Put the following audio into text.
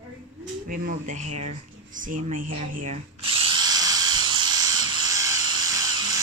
Remove the hair. See my hair here.